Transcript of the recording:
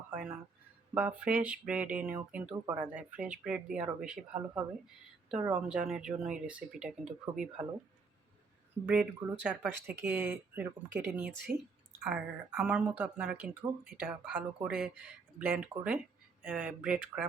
হয় না, বা ফ্রেশ ব্রেড এনেও কিন্তু করা যায়। ফ্রেশ ব্রেড দিয়ে আরও বেশি ভালো হবে। তো রমজানের জন্য এই রেসিপিটা কিন্তু খুবই ভালো। ব্রেডগুলো চারপাশ থেকে এরকম কেটে নিয়েছি। আর আমার মতো আপনারা কিন্তু এটা ভালো করে ব্লেন্ড করে ব্রেড ক্রাম।